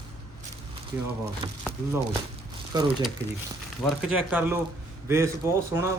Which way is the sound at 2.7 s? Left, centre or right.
Centre.